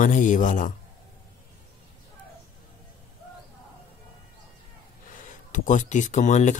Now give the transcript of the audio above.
है ये वाला, तो cos 30 का मान लिखा।